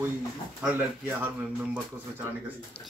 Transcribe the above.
कोई हर लड़की या हर मेंबर को उसको चलाने का।